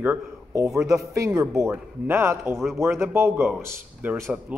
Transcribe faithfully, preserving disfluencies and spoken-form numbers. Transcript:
Over the fingerboard, not over where the bow goes. There is a